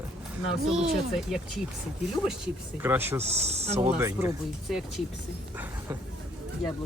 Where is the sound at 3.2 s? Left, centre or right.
Centre.